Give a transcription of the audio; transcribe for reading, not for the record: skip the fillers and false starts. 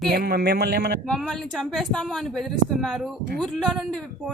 మిమ్మల్ని ఏమైనా మమ్మల్ని చంపేస్తాము అని బెదిరిస్తున్నారు. ఊర్లో నుండి.